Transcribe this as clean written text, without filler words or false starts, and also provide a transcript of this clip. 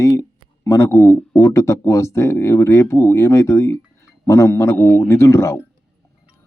మనకు ఓటు తక్కువ వస్తే రేపు ఏమవుతుంది, మనకు నిధులు రావు.